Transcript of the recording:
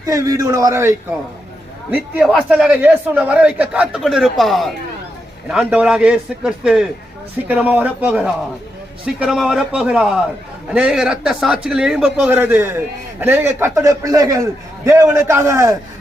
நித்திய வீடு உன்னை வர வைக்கும். நித்திய வாசலாக இயேசு உன்னை வர வைக்க காத்துக் கொண்டிருப்பார். என் ஆண்டவராக இயேசு கிறிஸ்து சீக்கிரமா வரப்போகிறார், சீக்கிரமா வரப்போகிறார். அநேக ரத்த சாட்சிகள் எழும்ப போகிறது. அநேக கர்த்தருடைய பிள்ளைகள் தேவனுக்காக.